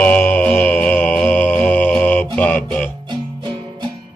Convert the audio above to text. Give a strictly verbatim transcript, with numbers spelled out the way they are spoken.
Baba.